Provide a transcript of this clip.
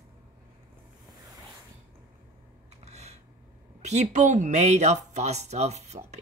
People made a fuss of Floppy.